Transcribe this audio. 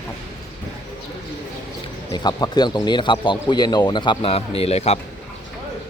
นี่ครับพระเครื่องตรงนี้นะครับของผู้เยโนนะครับนะนี่เลยครับ